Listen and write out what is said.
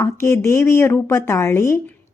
ಆಕೆ ದೇವಿಯ ರೂಪ ತಾಳಿ.